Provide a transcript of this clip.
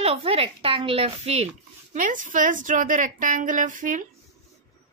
Of a rectangular field means first draw the rectangular field.